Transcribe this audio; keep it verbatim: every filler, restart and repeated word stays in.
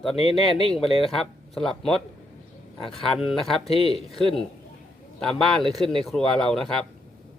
ตอนนี้แน่นิ่งไปเลยนะครับสำหรับมด คันนะครับที่ขึ้น ตามบ้านหรือขึ้นในครัวเรานะครับ